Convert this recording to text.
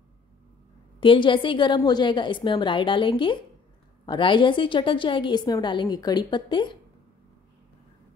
तेल जैसे ही गर्म हो जाएगा इसमें हम राई डालेंगे और राई जैसे ही चटक जाएगी इसमें हम डालेंगे कड़ी पत्ते।